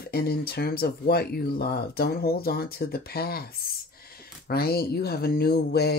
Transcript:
And in terms of what you love, don't hold on to the past, right? You have a new way.